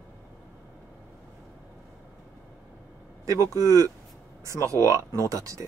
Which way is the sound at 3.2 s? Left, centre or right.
Right.